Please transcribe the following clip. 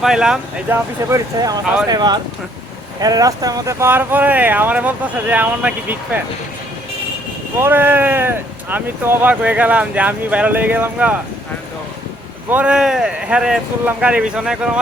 পাইলাম, এই যে অফিসে বেরিয়েছে আমার সাবস্ক্রাইবার। এর রাস্তার মধ্যে পাওয়ার পরে আমার বলতেছে যে আমার নাকি বিগ ফ্যান। পরে আমি তো অবাক হয়ে গেলাম যে আমি ভাইরাল হয়ে গেলাম গা। পরে হ্যারে তুললাম গাড়ি পিছনে।